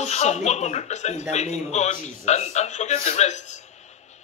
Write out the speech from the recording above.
Have Shall it be in the 100% faith in name of God Jesus. and forget the rest.